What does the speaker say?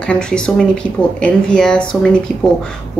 Country. So many people envy us, so many people.